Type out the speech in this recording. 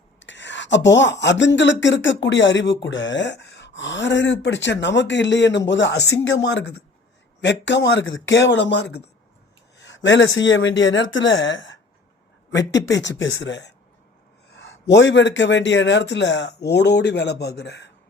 அப்போது அதுங்களுக்கு இருக்கக்கூடிய அறிவு கூட ஆறறிவு படித்த நமக்கு இல்லையேன்னும் போது அசிங்கமாக இருக்குது, வெக்கமாக இருக்குது, கேவலமாக இருக்குது. வேலை செய்ய வேண்டிய நேரத்தில் வெட்டி பேச்சு பேசுகிற, ஓய்வு எடுக்க வேண்டிய நேரத்தில் ஓடோடி வேலை பார்க்குற.